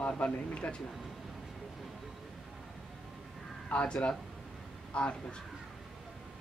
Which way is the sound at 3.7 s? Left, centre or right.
Left.